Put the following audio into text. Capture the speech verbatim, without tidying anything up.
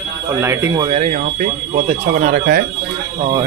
और लाइटिंग वगैरह यहाँ पे बहुत अच्छा बना रखा है। और।